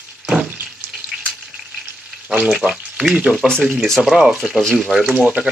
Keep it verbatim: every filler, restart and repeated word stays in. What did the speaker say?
А ну-ка. Видите, он посередине собралась, эта жижа. Я думал, это